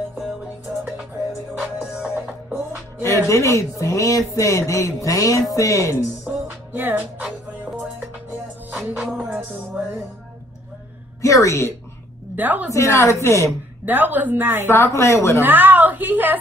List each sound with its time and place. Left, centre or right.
0.4 s music: centre
3.0 s music: left
6.2 s music: right
9.3 s music: right
11.1 s music: left
12.4 s a woman's voice: right
12.7 s a woman's voice: left
13.8 s a woman's voice: right
14.7 s a woman's voice: left
15.4 s a sound: right